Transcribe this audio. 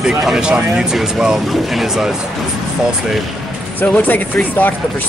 Big punish on Mewtwo as well in his fall state. So it looks like it's 3 stocks, but for